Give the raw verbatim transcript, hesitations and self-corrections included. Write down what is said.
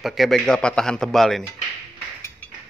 Pakai begal patahan tebal ini.